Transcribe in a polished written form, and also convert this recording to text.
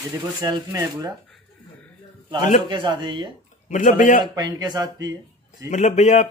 ये देखो सेल्फ में है पूरा, प्लाजो के साथ है ये, मतलब भैया पैंट के साथ भी है। मतलब भैया।